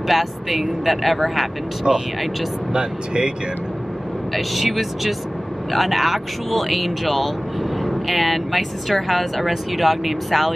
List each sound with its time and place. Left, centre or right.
0.1 s speech: centre
1.8 s speech: centre
2.7 s speech: right
4.3 s speech: centre